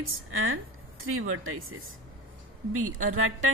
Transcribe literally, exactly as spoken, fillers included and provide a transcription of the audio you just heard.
And three vertices. B. A rectangle.